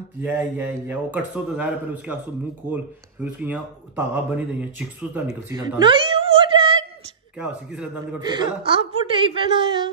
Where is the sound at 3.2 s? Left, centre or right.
Centre.